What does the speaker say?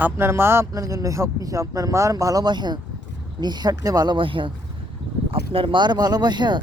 আপনার মা আপনার জন্য সব কিছু। আপনার মার ভালোবাসা নিঃস্বার্থে ভালোবাসা, আপনার মার ভালোবাসা।